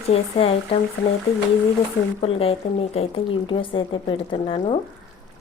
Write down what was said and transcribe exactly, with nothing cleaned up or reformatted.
చేసే ఐటమ్స్ని అయితే ఈజీగా సింపుల్గా అయితే మీకైతే వీడియోస్ అయితే పెడుతున్నాను.